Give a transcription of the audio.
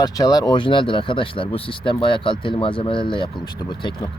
Parçalar orijinaldir arkadaşlar. Bu sistem bayağı kaliteli malzemelerle yapılmıştır. Bu Tekno.